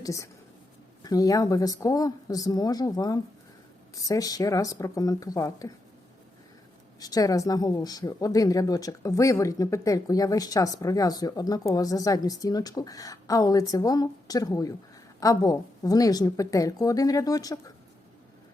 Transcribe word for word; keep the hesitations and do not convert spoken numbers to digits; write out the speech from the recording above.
Я обов'язково зможу вам це ще раз прокоментувати. Ще раз наголошую, один рядочок, виворітню петельку я весь час пров'язую однаково за задню стіночку, а у лицевому чергую. Або в нижню петельку один рядочок,